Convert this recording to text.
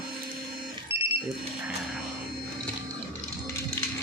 ปึ๊บ